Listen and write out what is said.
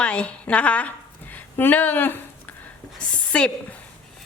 นะคะ1 10